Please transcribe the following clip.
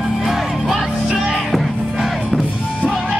わっしょい。